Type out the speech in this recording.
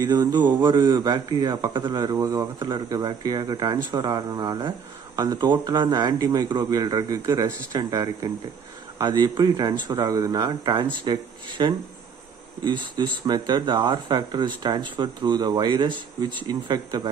இது வந்து ஒவ்வொரு பாக்டீரியா பக்கத்தில் இருக்க பாக்டீரியாவுக்கு டிரான்ஸ்ஃபர் ஆகிறதுனால அந்த டோட்டலாக அந்த ஆன்டிமைக்ரோபியல் ட்ரக்குக்கு ரெசிஸ்டண்ட்டாக இருக்குன்ட்டு. அது எப்படி டிரான்ஸ்ஃபர் ஆகுதுன்னா, transduction is this method. The R factor is transferred through the virus which infect the